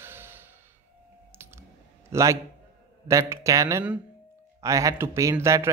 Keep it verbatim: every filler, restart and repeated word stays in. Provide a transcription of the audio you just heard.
Like that cannon, I had to paint that.